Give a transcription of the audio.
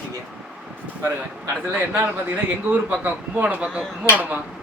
பாருங்க, கடைசியில் என்னன்னு பார்த்தீங்கன்னா எங்கள் ஊர் பக்கம் கும்பகோணம் பக்கம், கும்பகோணமா.